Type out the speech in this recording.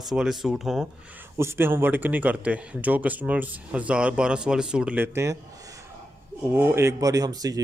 वाले सूट हों उस पर हम वर्क नहीं करते। जो कस्टमर्स 1000-1200 वाले सूट लेते हैं वो एक बार ही हमसे ये।